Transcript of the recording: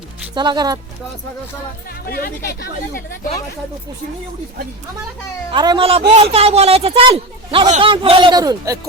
चला घरात. चला सगळं चला. एवढी काय तू बाबासाहेब कुशी नाही एवढी झाली. अरे मला बोल काय बोलायचं, चल नाही कान फोडायला धरून.